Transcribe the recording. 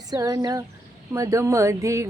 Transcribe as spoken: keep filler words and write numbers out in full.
सन मधोमधी.